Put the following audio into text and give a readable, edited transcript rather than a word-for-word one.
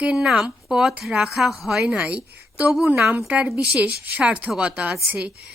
নাম পথ রাখা হয় নাই, তবু নামটার বিশেষ সার্থকতা আছে।